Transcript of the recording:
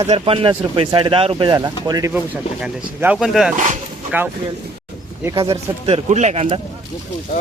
1050 रुपये, 10.5 रुपये झाला. क्वालिटी बघू शकता कांद्याची. गाव कोणतं दादा? गाव 1070. कुठला आहे कांदा?